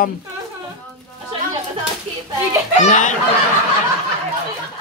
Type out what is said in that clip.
A Sanyinak az arcképe. Ne.